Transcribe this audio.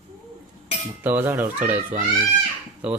मग तवा झाडावर चढायचो आम्ही. तवा.